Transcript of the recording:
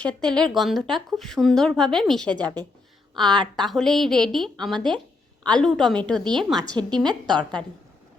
তেলের গন্ধটা খুব সুন্দরভাবে মিশে যাবে। আর তাহলেই রেডি আমাদের আলু টমেটো দিয়ে মাছের ডিমের তরকারি।